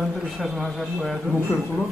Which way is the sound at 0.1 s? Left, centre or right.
Centre.